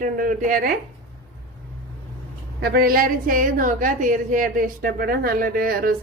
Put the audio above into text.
കൂട്ടുകാരെ. അപ്പോഴെല്ലാവരും ചെയ്ത് നോക്കുക, തീർച്ചയായിട്ടും ഇഷ്ടപ്പെടും. നല്ലൊരു.